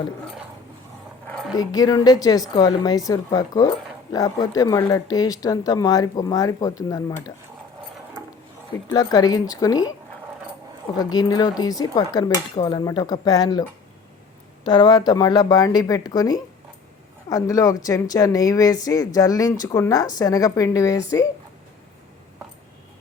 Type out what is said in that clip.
దగ్గరుండే చేసుకోవాలి మైసూర్ పాకు, లేకపోతే మళ్ళీ టేస్ట్ అంతా మారిపోతుంది అనమాట. ఇట్లా కరిగించుకొని ఒక గిన్నెలో తీసి పక్కన పెట్టుకోవాలన్నమాట, ఒక ప్యాన్లో. తర్వాత మళ్ళీ బాండీ పెట్టుకొని అందులో ఒక చెంచా నెయ్యి వేసి జల్లించుకున్న శనగపిండి వేసి.